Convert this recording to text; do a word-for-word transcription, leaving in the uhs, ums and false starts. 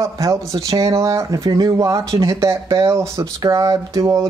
Helps the channel out, and if you're new watching, hit that bell, subscribe, do all the